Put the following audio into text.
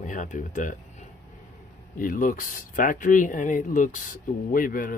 Happy with that. It looks factory and it looks way better.